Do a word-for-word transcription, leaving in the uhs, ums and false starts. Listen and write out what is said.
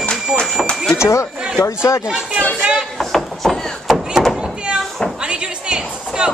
Get your hook. thirty seconds. Takedown, Zach. We need a takedown. I need you to stand. Let's go.